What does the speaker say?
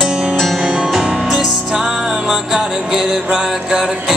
This time I gotta get it right, gotta get.